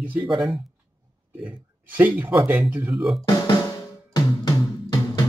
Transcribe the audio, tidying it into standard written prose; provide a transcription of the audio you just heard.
Kan se, hvordan det lyder.